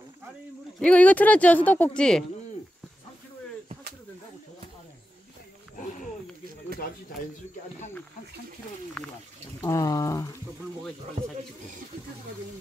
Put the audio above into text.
이거 틀었죠, 수도꼭지. 3km에 4km 된다고 저 아래. 이거 잠시 자연스럽게 한 3km 아. 물 먹어야지 빨리 사진 찍고.